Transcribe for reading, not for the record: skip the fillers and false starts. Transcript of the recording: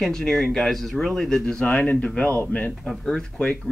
Engineering, guys, is really the design and development of earthquake